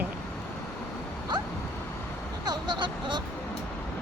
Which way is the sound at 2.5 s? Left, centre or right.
Right.